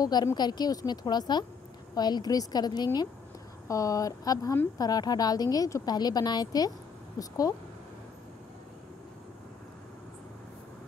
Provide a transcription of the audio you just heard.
गर्म करके उसमें थोड़ा सा ऑयल ग्रीस कर लेंगे और अब हम पराठा डाल देंगे जो पहले बनाए थे उसको।